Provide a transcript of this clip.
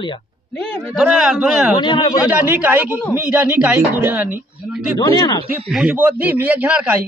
दोने इडा नी काई की, मी इडा नी काई की दोने नी। तुई पूछबो नी, मी एक झनार काई।